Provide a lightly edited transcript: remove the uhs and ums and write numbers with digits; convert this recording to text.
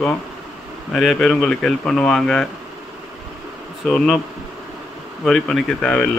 நிறைய பேர் உங்களுக்கு ஹெல்ப் பண்ணுவாங்க. ஸோ ஒன்றும் வரி பண்ணிக்க தேவையில்லை.